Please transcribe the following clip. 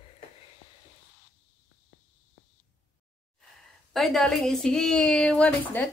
My darling is here. What is that?